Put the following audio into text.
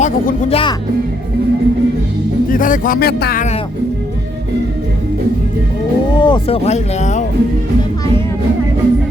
ขอบคุณคุณย่า ที่ท่านให้ความเมตตานะ โอ้เซอร์ไพรส์อีกแล้ว เซอร์ไพรส์อะเซอร์ไพรส์